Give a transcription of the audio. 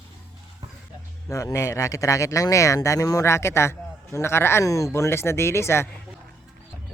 No, ne, racket-racket lang ne. Ang dami mong racket ah. Nung nakaraan, boneless na dilis ah.